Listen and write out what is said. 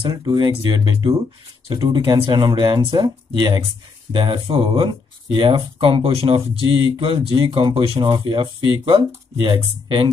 2x divided by 2. So 2 to cancel, நம்மளுடைய answer x. Therefore f composition of g equal g composition of f equal x. Hence.